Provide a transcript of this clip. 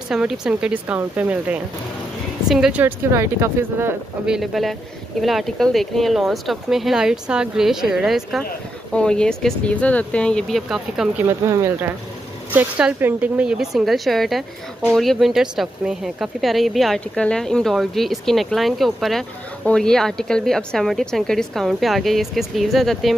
70% के डिस्काउंट पे मिल रहे हैं। सिंगल शर्ट्स की वैरायटी काफ़ी ज़्यादा अवेलेबल है। ये वाला आर्टिकल देख रहे हैं, लॉन स्टफ में है, लाइट सा ग्रे शेड है इसका और ये इसके स्लीव्स आ जाते हैं। ये भी अब काफ़ी कम कीमत में हमें मिल रहा है। टेक्सटाइल प्रिंटिंग में ये भी सिंगल शर्ट है और ये विंटर स्टफ में है। काफ़ी प्यारा ये भी आर्टिकल है। एम्ब्रॉयडरी इसकी नेकलाइन के ऊपर है और ये आर्टिकल भी अब 70% के डिस्काउंट पे आ गया। ये इसके स्लीव्स आ जाते हैं।